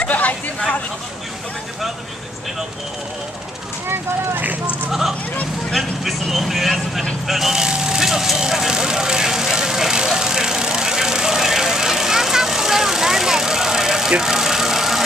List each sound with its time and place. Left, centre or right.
0.0 s a sound: left
5.7 s speech: centre
7.5 s speech: centre
8.4 s vehicle: centre